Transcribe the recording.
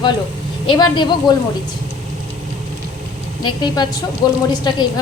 বলো। এবার দেবো গোলমরিচ। দেখতেই পাচ্ছ গোলমরিচটাকে এইভাবে।